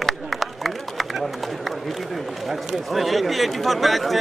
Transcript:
80-84 batch.